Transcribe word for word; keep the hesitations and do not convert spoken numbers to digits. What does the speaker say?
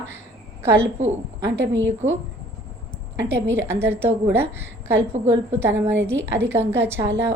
కలుపు అంటే మీకు అంటే మీరు అందరితో కూడా కలుపుగొలుపుతనం అనేది అధికంగా చాలా.